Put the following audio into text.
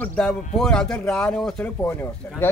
అతను రాని వస్తాడు, పోని వస్తాడు.